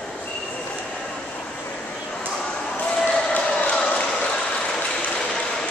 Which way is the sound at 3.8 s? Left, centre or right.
Centre.